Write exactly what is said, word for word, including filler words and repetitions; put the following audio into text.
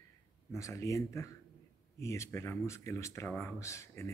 Nos alienta y esperamos que los trabajos en